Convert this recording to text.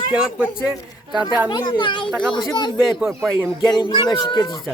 শিক্ষা লাভ করছে, তাতে আমি টাকা পয়সা বিনিময়ে পাই, আমি জ্ঞানী বিনিময়ে শিক্ষা দিচ্ছি।